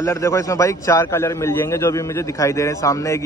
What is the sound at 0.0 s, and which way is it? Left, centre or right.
A man's voice, centre.